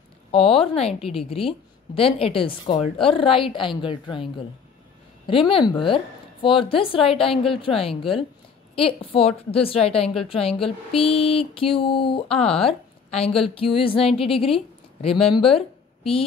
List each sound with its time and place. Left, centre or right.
0.3 s a woman's voice: left
5.5 s a woman's voice: left